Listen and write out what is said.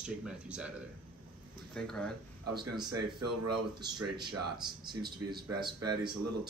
Jake Matthews out of there. What do you think, Ryan? I was going to say Phil Rowe with the straight shots. Seems to be his best bet. He's a little